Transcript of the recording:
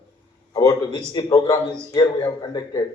About which the program is here we have conducted.